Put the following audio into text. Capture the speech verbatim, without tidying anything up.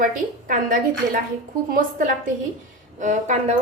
वाटी कांदा घेतलेला आहे. खूप मस्त लागते ही कांदा.